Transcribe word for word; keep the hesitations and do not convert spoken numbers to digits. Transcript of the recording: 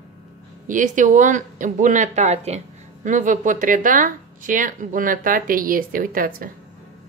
Este o bunătate. Nu vă pot reda ce bunătate este. Uitați-vă.